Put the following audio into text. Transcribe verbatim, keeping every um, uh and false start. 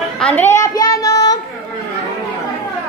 Andrea, piano!